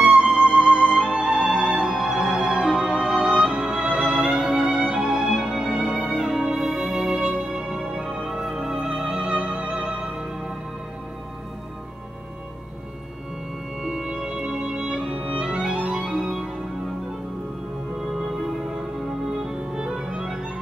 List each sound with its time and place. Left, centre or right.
0.0 s music: right
9.0 s music: right
13.8 s music: centre
16.2 s organ: centre
18.9 s music: centre